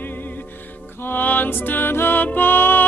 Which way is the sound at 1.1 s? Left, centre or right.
Left.